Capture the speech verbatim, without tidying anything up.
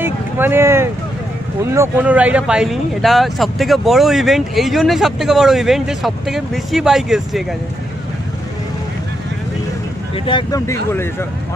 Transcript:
মানে অন্য কোনো রাইডে পাইনি। এটা সব থেকে বড় ইভেন্ট, এই জন্যই সব থেকে বড় ইভেন্ট যে সব থেকে বেশি বাইক এসছে এখানে। এটা একদম ঠিক বলেছিস।